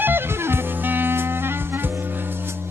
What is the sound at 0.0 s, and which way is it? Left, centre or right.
Music, right.